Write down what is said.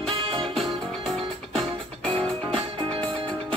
(no speech)